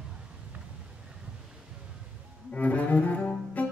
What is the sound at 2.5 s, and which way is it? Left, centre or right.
Cello, left.